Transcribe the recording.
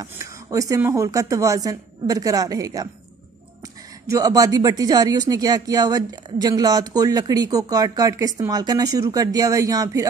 और इससे माहौल का तवाज़ुन बरकरार रहेगा। जो आबादी बढ़ती जा रही है, उसने क्या किया हुआ, जंगलात को, लकड़ी को काट काट के इस्तेमाल करना शुरू कर दिया हुआ है, या फिर।